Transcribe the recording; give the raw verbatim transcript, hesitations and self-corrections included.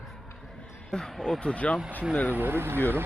Oturacağım. Çimlere doğru gidiyorum.